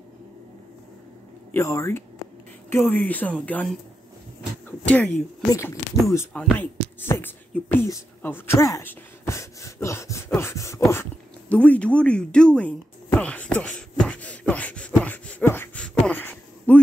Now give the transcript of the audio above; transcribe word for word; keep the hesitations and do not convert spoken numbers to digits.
Yarg. Get over here, you son of a gun. How dare you make me lose on night six, you piece of trash. Ugh, ugh, ugh. Luigi, what are you doing? Ugh, ugh, ugh, ugh, ugh, ugh. Luigi.